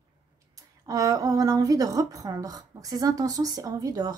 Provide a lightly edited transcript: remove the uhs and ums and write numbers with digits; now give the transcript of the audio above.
On a envie de reprendre. Donc, ces intentions, c'est envie de